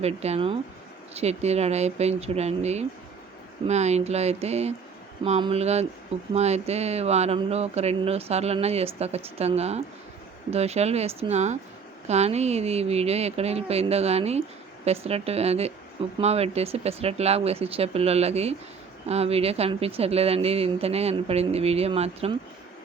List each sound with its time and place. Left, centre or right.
0.0 s speech: right